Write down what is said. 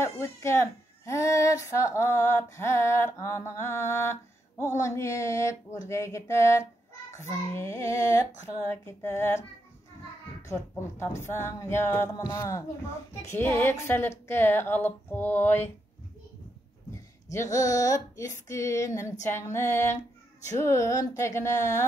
O'tgan har soat, har oningga o'g'ling yeb o'rga ketar, qizing yeb qirg'a ketar. To'rt pul topsang yarmini keksalikka olib qo'y. Yig'ib eski nimchangning cho'ntagini.